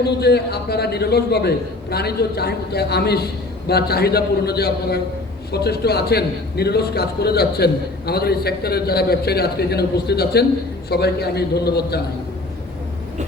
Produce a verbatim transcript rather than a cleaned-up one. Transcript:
যে আপনারা নিরলসভাবে প্রাণীজ চাহিদা, আমিষ বা চাহিদা পূরণে যে আপনারা সচেষ্ট আছেন, নিরলস কাজ করে যাচ্ছেন, আমাদের এই সেক্টরের যারা ব্যবসায়ী আজকে এখানে উপস্থিত আছেন, সবাইকে আমি ধন্যবাদ জানাই।